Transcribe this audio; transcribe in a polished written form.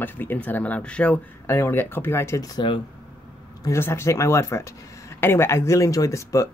Much of the inside I'm allowed to show, and I don't want to get copyrighted, so you just have to take my word for it. Anyway, I really enjoyed this book.